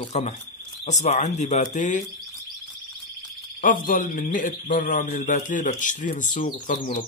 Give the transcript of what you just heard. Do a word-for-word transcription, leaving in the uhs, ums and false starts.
القمح. أصبح عندي باتيه أفضل من مئة مرة من الباتيه اللي بتشتريه من السوق وتقدمه.